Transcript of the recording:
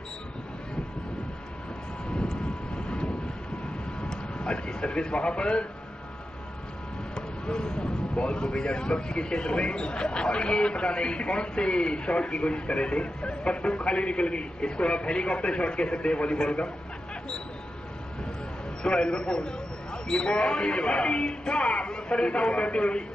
अच्छी सर्विस वहां पर, बॉल को भेजा विपक्षी के क्षेत्र में और ये पता नहीं कौन से शॉट की कोशिश कर रहे थे, बंदूक खाली निकल गई। इसको आप हेलीकॉप्टर शॉट कह सकते हैं वॉलीबॉल का। 12-4। ये बॉल सर्विस out होती हुई।